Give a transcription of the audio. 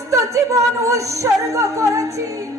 জীবন উৎসর্গ করেছি।